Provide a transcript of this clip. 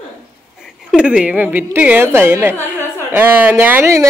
എന്റെ ദൈവം, വിറ്റ് കേസായി അല്ലേ? ഞാനും ഇന്ന്.